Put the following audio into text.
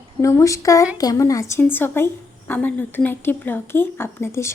নমস্কার, কেমন আছেন সবাই? আমার নতুন একটি ব্লগে আপনাদের।